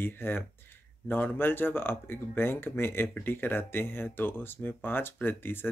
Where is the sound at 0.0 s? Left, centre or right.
Left.